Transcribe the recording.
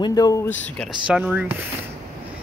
Windows, you got a sunroof.